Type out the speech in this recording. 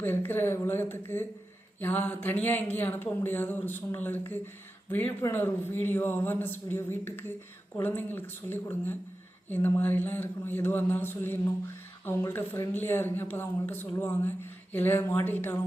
இப்போ இருக்கிற உலகத்துக்கு தனியாக எங்கேயும் அனுப்ப முடியாத ஒரு சூழ்நிலை இருக்குது. விழிப்புணர்வு video, awareness video வீட்டுக்கு குழந்தைங்களுக்கு சொல்லிக் கொடுங்க. இந்த மாதிரிலாம் இருக்கணும், எதுவாக இருந்தாலும் சொல்லிடணும். அவங்கள்ட்ட ஃப்ரெண்ட்லியாக இருங்க, அப்போ தான் அவங்கள்ட்ட சொல்லுவாங்க. எதுலையாவது மாட்டிக்கிட்டாலும்.